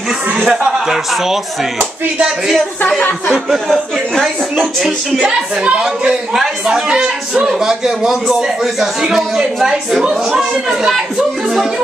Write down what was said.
They're saucy. Feed that TSA. You gonna get nice nutrition. If I get one goldfish that's You gonna get nice nutrition. Too, 'cause when you